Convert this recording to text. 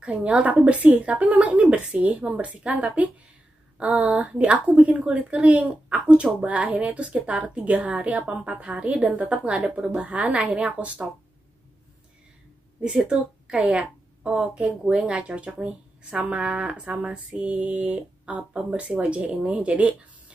Kenyal tapi bersih. Tapi memang ini bersih, membersihkan, tapi di aku bikin kulit kering. Aku coba akhirnya itu sekitar 3 hari apa 4 hari dan tetap nggak ada perubahan. Akhirnya aku stop. Di situ kayak, oh, oke, gue nggak cocok nih sama si pembersih wajah ini. Jadi